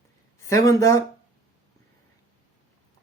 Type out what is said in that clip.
Seven'da.